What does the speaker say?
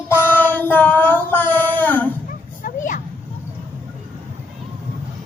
ตามน้องมา